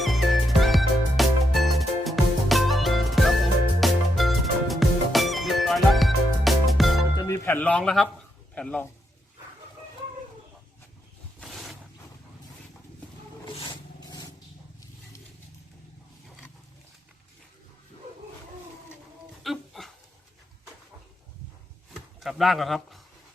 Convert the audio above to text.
ครับผม เรียบร้อยแล้ว จะมีแผ่นรองนะครับ แผ่นรอง อึ๊บ กลับด้านก่อนครับ